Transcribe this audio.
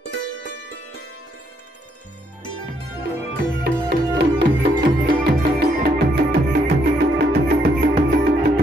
(no speech)